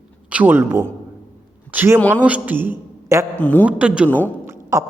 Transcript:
চলব। যে মানুষটি এক মুহূর্তের জন্য।